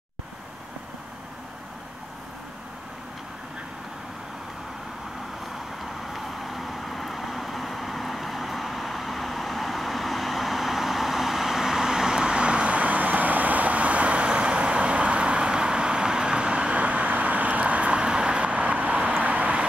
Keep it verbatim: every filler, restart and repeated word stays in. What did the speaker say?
(no speech)